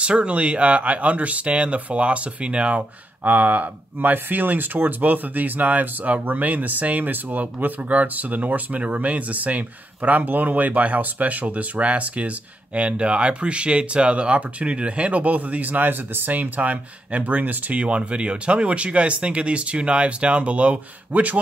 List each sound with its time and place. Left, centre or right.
0.0 s speech: right